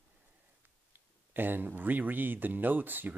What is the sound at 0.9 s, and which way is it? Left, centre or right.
Speech, right.